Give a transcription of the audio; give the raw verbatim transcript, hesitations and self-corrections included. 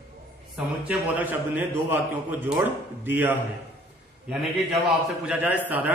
समुच्चय बोधक शब्द ने दो वाक्यों को जोड़ दिया है। यानी कि जब आपसे पूछा जाए साधारण।